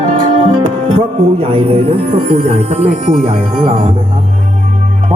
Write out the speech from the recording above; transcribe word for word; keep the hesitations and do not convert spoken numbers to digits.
พ่อครูใหญ่เลยนะพ่อครูใหญ่กับแม่ครูใหญ่ของเรานะครับ